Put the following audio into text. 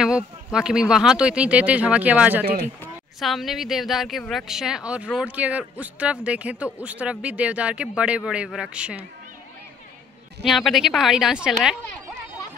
वो वाकई में वहाँ तो इतनी तेज तेज हवा की आवाज़ आती थी। सामने भी देवदार के वृक्ष हैं और रोड की अगर उस तरफ देखें तो उस तरफ भी देवदार के बड़े बड़े वृक्ष हैं। यहाँ पर देखिए पहाड़ी डांस चल रहा है।